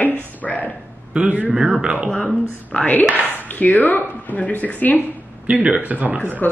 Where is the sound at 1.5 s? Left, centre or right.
Centre.